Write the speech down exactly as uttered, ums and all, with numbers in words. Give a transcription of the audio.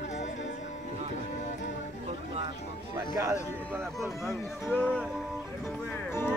My God, there's people on that fucking boat.